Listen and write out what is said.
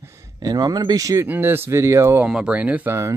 And I'm going to be shooting this video on my brand new phone.